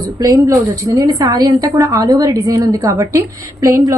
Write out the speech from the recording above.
Plain blouse వచ్చింది. నేను శారీ అంతా కూడా all over design ఉంది కాబట్టి ప్లెయిన్ బ్లౌజ్.